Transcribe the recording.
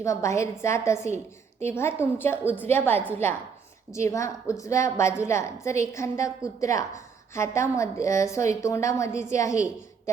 किंवा बाहेर जात असेल तेव्हा तुमच्या उजव्या बाजूला, जेव्हा उजव्या बाजूला जर एखादा कुत्रा हातामध्ये, सॉरी, तोंडामध्ये जे आहे.